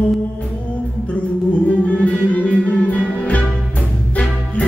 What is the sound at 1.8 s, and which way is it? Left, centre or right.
Music, left.